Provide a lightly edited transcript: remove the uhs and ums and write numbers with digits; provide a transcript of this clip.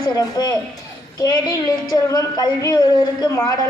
சிறப்பு. கேடில் விழுச்செல்வம் கல்வி ஒருவருக்கு மாடல்.